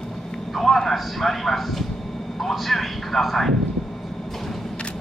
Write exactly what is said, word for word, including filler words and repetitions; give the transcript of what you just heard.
ドアが閉まります。ご注意ください。